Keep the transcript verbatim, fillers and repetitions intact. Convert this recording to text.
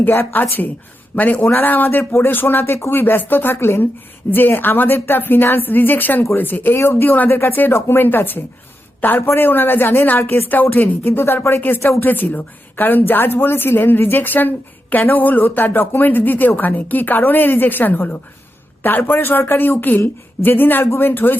Gap আছে। মানে ওনারা আমাদের পড়ে শোনাতে খুবই ব্যস্ত থাকলেন যে আমাদেরটা ফিনান্স রিজেকশন করেছে, এই অবধি ওনাদের কাছে ডকুমেন্ট আছে। তারপরে ওনারা জানেন আর কেসটা ওঠেনি, কিন্তু তারপরে কেসটা উঠেছিল, কারণ জাজ বলেছিলেন রিজেকশন কেন হলো তার ডকুমেন্ট দিতে, ওখানে কি কারণে রিজেকশন হলো। তারপরে সরকারি উকিল যেদিন আর্গুমেন্ট হয়েছে।